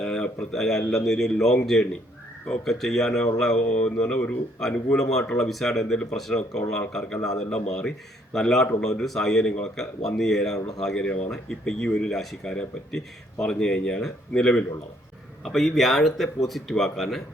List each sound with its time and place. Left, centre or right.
0.0 s a sound: centre
0.5 s a man's voice: centre
4.9 s a man's voice: centre
15.4 s a man's voice: centre